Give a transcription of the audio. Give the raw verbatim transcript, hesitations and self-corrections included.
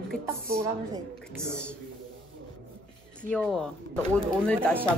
이게 딱 노란색. 그치. 귀여워. 오, 오늘 다시.